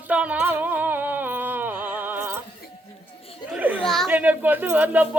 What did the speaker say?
என்னை கொண்டு வந்த.